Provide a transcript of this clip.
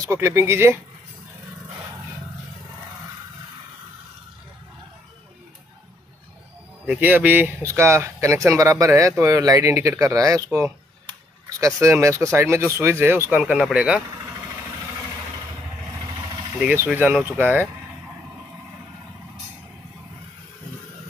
इसको क्लिपिंग कीजिए। देखिए अभी उसका कनेक्शन बराबर है तो लाइट इंडिकेट कर रहा है उसको, उसका सेम है। उसका साइड में जो स्विच है उसको ऑन करना पड़ेगा। देखिए स्विच ऑन हो चुका है।